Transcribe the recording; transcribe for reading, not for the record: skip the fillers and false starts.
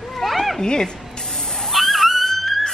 He is.